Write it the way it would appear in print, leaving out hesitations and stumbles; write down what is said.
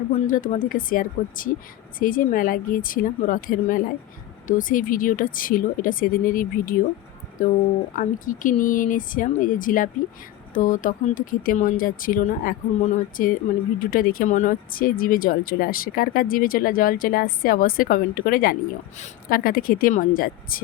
বন্ধুরা, তোমাদেরকে শেয়ার করছি সেই যে মেলা গিয়েছিলাম রথের মেলায়, তো সেই ভিডিওটা ছিল, এটা সেদিনেরই ভিডিও। তো আমি কি কি নিয়ে এনেছিলাম, এই যে জিলাপি। তো তখন তো খেতে মন যাচ্ছিল না, এখন মনে হচ্ছে মানে ভিডিওটা দেখে মনে হচ্ছে জিভে জল চলে আসছে। কার কার জিভে জল চলে আসছে অবশ্যই কমেন্ট করে জানিও, কার কাছে খেতে মন যাচ্ছে।